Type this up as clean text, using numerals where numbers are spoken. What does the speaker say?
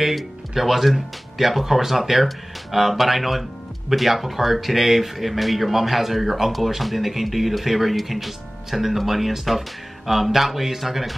There wasn't, the Apple Card was not there, but I know with the Apple Card today, if maybe your mom has it or your uncle or something, they can do you the favor, you can just send in the money and stuff. That way it's not gonna